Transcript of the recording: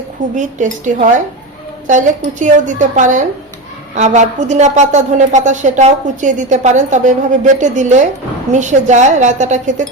খুবই টেস্টি হয়। চাইলে কুচিয়েও দিতে পারেন, আবার পুদিনা পাতা ধনে পাতা সেটাও কুচিয়ে দিতে পারেন, তবে এভাবে বেটে দিলে মিশে যায়, রায়তাটা খেতে।